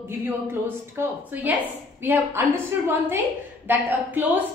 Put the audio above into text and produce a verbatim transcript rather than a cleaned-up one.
Give you a closed curve. So yes, we have understood one thing, that a closed